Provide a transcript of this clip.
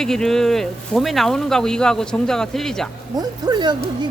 를 봄에 나오는 거하고 이거하고 종자가 틀리죠? 뭔 소리야 그게.